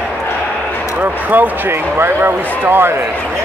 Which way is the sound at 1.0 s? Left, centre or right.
Right.